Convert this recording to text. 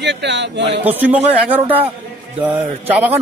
পশ্চিমবঙ্গে 11টা চা বাগান।